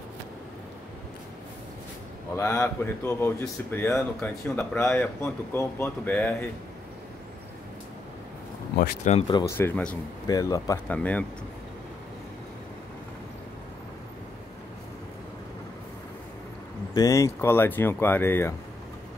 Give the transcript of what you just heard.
Olá, corretor Valdir Cipriano, cantinhodapraia.com.br, mostrando para vocês mais um belo apartamento. Bem coladinho com a areia.